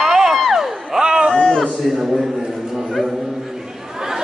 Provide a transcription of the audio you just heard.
I'm not seeing a win there, I'm not here.